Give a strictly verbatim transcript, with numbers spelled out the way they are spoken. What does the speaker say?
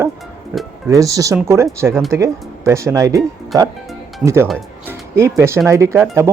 Registration করে সেখান থেকে patient ID card নিতে হয়। এই patient ID card এবং।